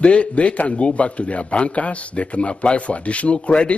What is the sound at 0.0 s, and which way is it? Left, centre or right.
A man's voice, left.